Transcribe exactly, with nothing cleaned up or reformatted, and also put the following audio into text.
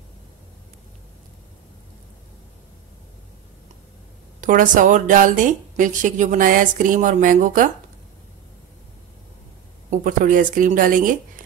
थोड़ा सा और डाल दें मिल्क शेक जो बनाया आइसक्रीम और मैंगो का, ऊपर थोड़ी आइसक्रीम डालेंगे।